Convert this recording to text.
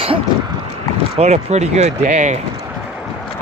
What a pretty good day.